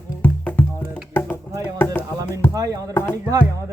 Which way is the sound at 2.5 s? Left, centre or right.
Right.